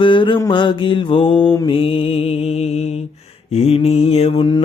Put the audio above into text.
மகிழ்வோமே. இனிய.